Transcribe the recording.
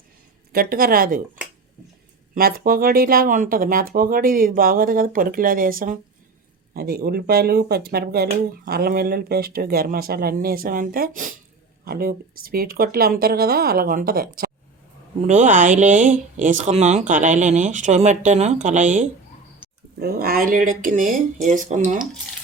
గట్టిగా రాదు, మెత్తపకోడీలాగా ఉంటుంది. మెత్తపకోడీ ఇది బాగోదు కదా, పొరుకులు అది వేసాం. అది ఉల్లిపాయలు, పచ్చిమిరపకాయలు, అల్లం వెల్లుల్లి పేస్ట్, గరం మసాలా అన్నీ వేసామంటే వాళ్ళు స్వీట్ కొట్లు అమ్ముతారు కదా, అలాగ ఉంటుంది. ఇప్పుడు ఆయిల్ వేసుకుందాం కళాయిలోని. స్టవ్ పెట్టాను కళాయి. ఇప్పుడు ఆయిల్ వేడెక్కింది, వేసుకుందాం.